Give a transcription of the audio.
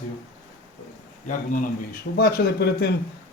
Як воно нам вийшло. Бачили перед тим.